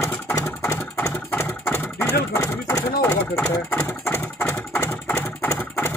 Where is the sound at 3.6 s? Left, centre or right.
Left.